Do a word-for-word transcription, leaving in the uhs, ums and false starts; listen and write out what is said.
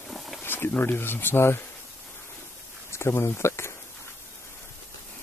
Just getting ready for some snow. It's coming in thick.